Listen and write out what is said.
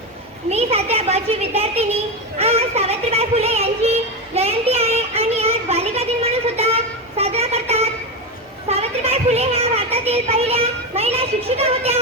मी सातव्या बची विद्यार्थिनी. आज सावित्रीबाई फुले यांची जयंती आहे आणि आज बालिका दिन म्हणून सुद्धा साजरा करतात. सावित्रीबाई फुले ह्या भारतातील पहिल्या महिला शिक्षिका होत्या.